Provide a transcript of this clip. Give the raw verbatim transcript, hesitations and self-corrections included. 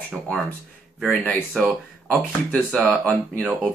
Arms. Very nice. So I'll keep this uh, on, you know, over.